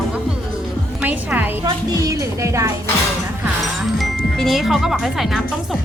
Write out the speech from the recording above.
ก็คือไม่ใช้รสดีหรือใด ๆ เลยนะคะ ทีนี้เขาก็บอกให้ใส่น้ำต้มสุก